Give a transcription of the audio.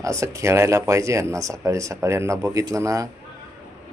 असं खेळायला पाहिजे यांना. सकाळी सकाळी यांना बघितलं ना.